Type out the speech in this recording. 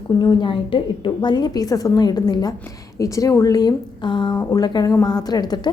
കുഞ്ഞു കുഞ്ഞായിട്ട് ഇട്ടു. വലിയ പീസസ് ഒന്നും ഇടുന്നില്ല. ഇച്ചിരി ഉള്ളിയും ഉരുളക്കിഴങ്ങ് മാത്രം എടുത്തിട്ട്.